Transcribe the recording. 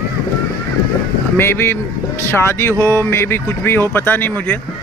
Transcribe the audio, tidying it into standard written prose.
May be शादी हो, may be कुछ भी हो, पता नहीं मुझे।